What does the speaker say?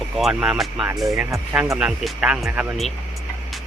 ปกรณ์มาหมาดๆเลยนะครับ ช่างกำลังติดตั้งนะครับวันนี้